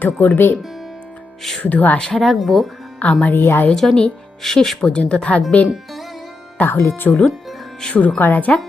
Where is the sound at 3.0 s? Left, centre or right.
Left.